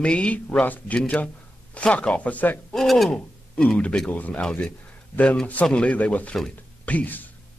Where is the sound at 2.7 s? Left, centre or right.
Centre.